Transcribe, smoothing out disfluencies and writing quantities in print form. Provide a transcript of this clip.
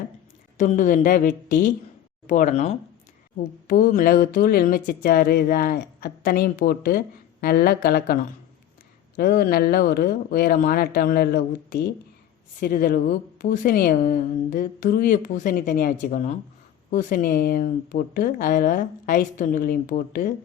துண்டு துண்டாக வெட்டி போடணும். உப்பு, மிளகுத்தூள், எலுமிச்சைச்சாறு இதை அத்தனையும் போட்டு நல்லா கலக்கணும். பிறகு நல்ல ஒரு உயரமான டம்ளரில் ஊற்றி சிறிதளவு பூசணியை வந்து துருவிய பூசணி தனியாக வச்சுக்கணும். பூசணியை போட்டு அதில் ஐஸ் துண்டுகளையும் போட்டு.